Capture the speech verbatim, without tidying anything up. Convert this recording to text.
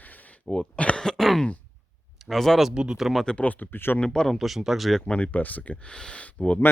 От. А зараз буду тримати просто під чорним паром, точно так же, як в мене і персики. От.